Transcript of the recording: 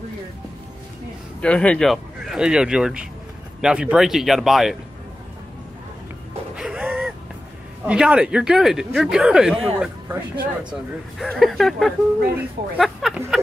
Go, there you go. There you go, George. Now if you break it, you got to buy it. You got it. You're good. You're good. Yeah. Compression shorts under it. Ready for it.